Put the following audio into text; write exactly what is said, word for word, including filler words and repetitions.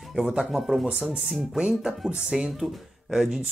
Eu vou estar com uma promoção de cinquenta por cento de desconto.